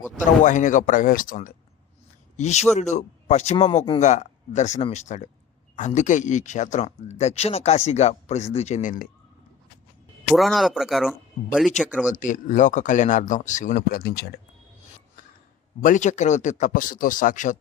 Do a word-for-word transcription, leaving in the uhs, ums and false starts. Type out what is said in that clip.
ఉత్తరవాహినిగా ప్రవహిస్తుంది. ఈశ్వరుడు పశ్చిమముఖంగా దర్శనమిస్తాడు. అందుకే ఈ క్షేత్రం దక్షిణ కాశీగా ప్రసిద్ధి చెందింది. పురాణాల ప్రకారం బలి చక్రవర్తి లోక కళ్యాణార్థం శివుని ప్రార్థించాడు. బలి చక్రవర్తి తపస్సుతో సాక్షాత్.